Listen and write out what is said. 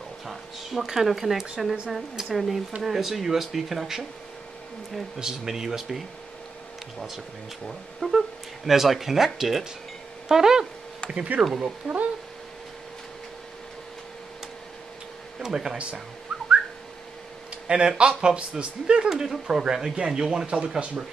All times. What kind of connection is that? Is there a name for that? It's a USB connection. Okay. This is mini USB. There's lots of different names for it. Boop, boop. And as I connect it, the computer will go. It'll make a nice sound. And then up pops this little, little program. And again, you'll want to tell the customer,